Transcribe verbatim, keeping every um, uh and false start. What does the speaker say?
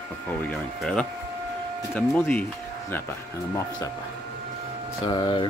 Before we go any further, it's a mozzie zapper and a moth zapper. So.